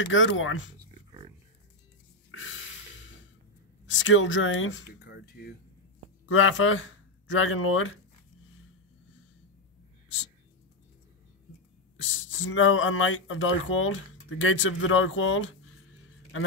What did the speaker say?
A good one. That's a good card. Skill Drain. That's a good card too. Grapha, Dragon Lord. Snow Unlight of Dark World. The Gates of the Dark World. And